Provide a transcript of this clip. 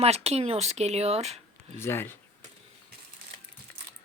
Marquinhos geliyor. Güzel.